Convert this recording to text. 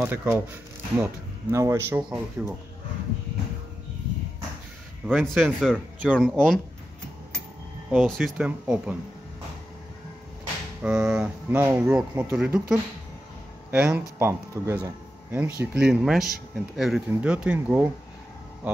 Automatical mode. Now I show how he work. When sensor turn on, all system open. Now work motor reductor and pump together, and he clean mesh and everything dirty go.